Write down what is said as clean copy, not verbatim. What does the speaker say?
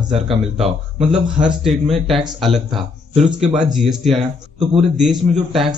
का मिलता हो। मतलब हर स्टेट में टैक्स अलग था। फिर उसके बाद जीएसटी आया तो पूरे देश में जो टैक्स